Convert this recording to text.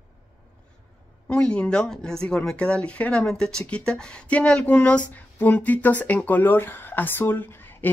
Muy lindo, les digo, me queda ligeramente chiquita. Tiene algunos puntitos en color azul.